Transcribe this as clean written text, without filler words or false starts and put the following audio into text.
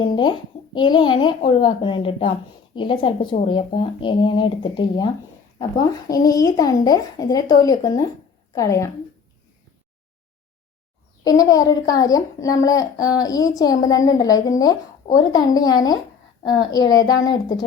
ഇതിന്റെ ഇല ഞാൻ ഒഴിവാക്കുന്നുണ്ട് കേട്ടോ. ഇല ചിലപ്പോൾ ചൊറിയും, അപ്പോൾ ഇല ഞാൻ എടുത്തിട്ടില്ല. അപ്പോൾ ഇനി ഈ തണ്ട് ഇതിലെ തൊലിയൊക്കെ ഒന്ന് കളയാം. പിന്നെ വേറൊരു കാര്യം, നമ്മൾ ഈ ചേമ്പ് തണ്ടുണ്ടല്ലോ, ഇതിന്റെ ഒരു തണ്ട് ഞാൻ ഇളയതാണ് എടുത്തിട്ടുള്ളത്.